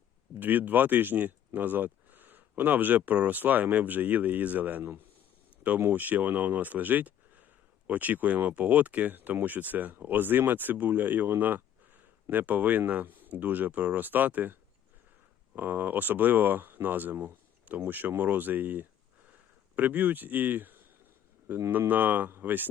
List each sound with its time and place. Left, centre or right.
0.3 s speech: right